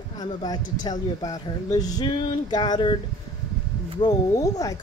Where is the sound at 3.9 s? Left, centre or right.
Centre.